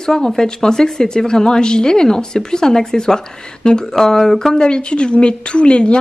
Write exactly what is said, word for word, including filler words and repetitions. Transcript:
En fait, je pensais que c'était vraiment un gilet, mais non, c'est plus un accessoire. Donc euh, comme d'habitude, je vous mets tous les liens.